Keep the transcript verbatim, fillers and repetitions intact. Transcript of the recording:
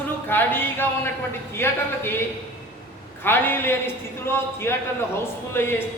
ఖాళీగా ఉన్నటువంటి థియేటర్లకి ఖాళీ లేని స్థితిలో థియేటర్లు హౌస్ఫుల్ అయ్యే.